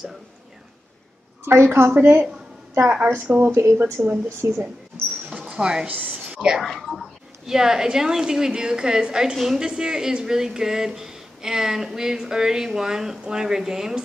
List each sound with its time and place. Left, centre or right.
1.4 s a woman's voice: right
1.9 s a woman's voice: right
3.3 s speech: right
4.0 s a woman's voice: right
4.4 s speech: right
5.4 s a sound: centre
5.9 s a sound: right
6.2 s whispering: centre
6.6 s a woman's voice: centre